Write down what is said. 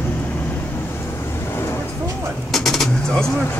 It works forward. It does work.